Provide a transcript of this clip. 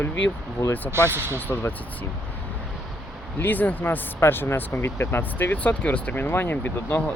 Львів, вулиця Пасічна, 127. Лізинг у нас з першим внеском від 15%, розтермінуванням від 1